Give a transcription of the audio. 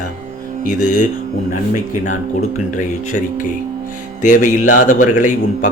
இது உன் நன்மைக்கு நான் கொடுக்கின்ற எச்சரிக்கை. தேவையில்லாதவர்களை உன்